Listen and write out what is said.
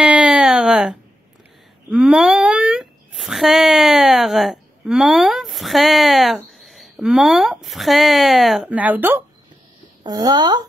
Mon frère, mon frère, mon frère. نعاودو. غا.